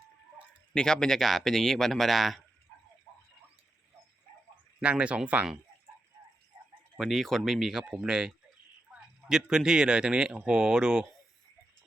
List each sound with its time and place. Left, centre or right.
0.7 s speech: centre
4.8 s speech: centre
6.9 s speech: centre
7.9 s speech: centre
9.3 s speech: centre